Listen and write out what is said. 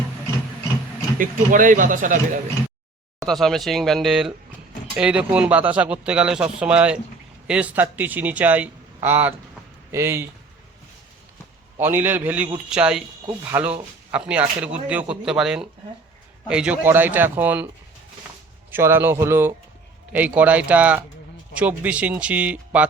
একটু পরেই বাতাসাটা বেরাবে। বাতাসা মেশিন ব্যান্ডেল। এই দেখুন, বাতাসা করতে গেলে সবসময় S30 চিনি চাই, আর এই অনিলের ভেলি গুড় চাই, খুব ভালো। আপনি আখের গুড় দিয়েও করতে পারেন। এই যে কড়াইটা এখন চড়ানো হলো, এই কড়াইটা 24 ইঞ্চি 5।